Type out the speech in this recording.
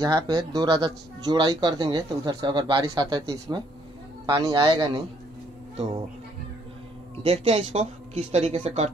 यहाँ पे दो राजा जोड़ाई कर देंगे तो उधर से अगर बारिश आता है तो इसमें पानी आएगा नहीं। तो देखते हैं इसको किस तरीके से करते।